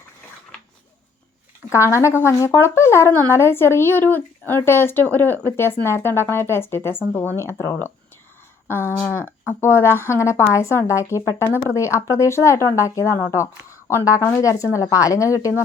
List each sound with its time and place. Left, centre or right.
1.7 s speech: left
14.2 s speech: left
14.4 s a woman's voice: left